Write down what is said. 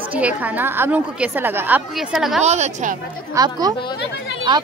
है खाना। आप लोगों को कैसा लगा? आपको कैसा लगा? बहुत अच्छा। आपको? आप?